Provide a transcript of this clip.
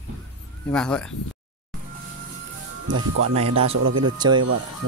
Đi vào thôi. Đây, quán này đa số là cái đồ chơi các bạn.